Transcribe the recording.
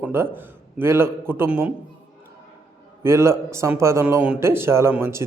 వీళ్ళ కుటుంబం వీళ్ళ సంపాదనలో ఉంటే చాలా మంచిది.